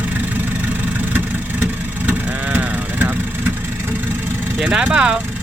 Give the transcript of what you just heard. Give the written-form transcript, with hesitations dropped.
อ้าวนะครับ เปลี่ยนได้เปล่า?